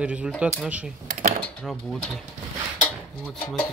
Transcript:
Результат нашей работы. Вот, смотрите.